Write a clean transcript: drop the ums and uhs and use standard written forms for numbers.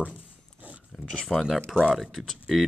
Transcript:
And just find that product. It's